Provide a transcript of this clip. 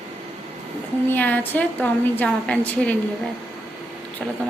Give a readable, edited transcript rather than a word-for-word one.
ঘুমিয়ে আছে, তো আমি জামা প্যান্ট ছেড়ে নিয়ে এবার চলো। তোমার।